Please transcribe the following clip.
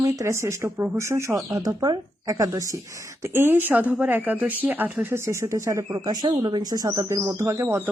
মিত্রের শ্রেষ্ঠ প্রহসন সধবার একাদশী। তো এই সধবার একাদশী 1866 সালে প্রকাশ হয়। ঊনবিংশ শতাব্দীর মধ্যভাগে মধ্য